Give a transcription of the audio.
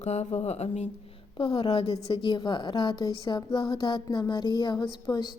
Лукавого. Амінь. Богородице Діва, радуйся, благодатна Марія, Господь.